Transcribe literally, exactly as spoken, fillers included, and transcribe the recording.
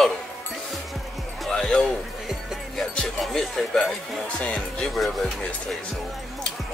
Like, yo, gotta check my mixtape out, you know what I'm saying? The Jibril Baby mixtape, so.